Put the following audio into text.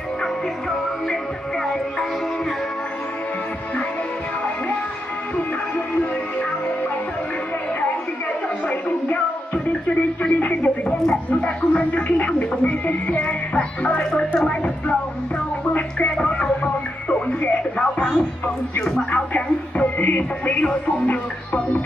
Không kịp cho nên thức dậy. Cùng bao nhiêu người áo bản thân những ngày tháng thì dài trong vậy cùng nhau. Cho đi, cho đi, cho đi trên giờ thời gian này nuôi ta cùng lên đôi khi không được bình an trên xe. Bạn ơi tôi sẽ mãi thật lòng sau bước xe có cầu vồng. Tuổi trẻ tự hào thắng vẫn giữ mà áo trắng, đôi khi tâm lý lối cùng đường vẫn.